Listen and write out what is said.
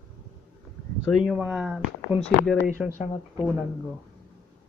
So, yun yung mga considerations na natutunan ko.